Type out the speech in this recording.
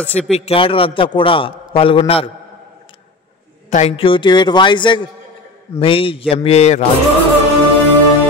YSRCP cadre అంతా కూడా పాల్గొన్నారు. Thank you TV Vizag, me MA Raju.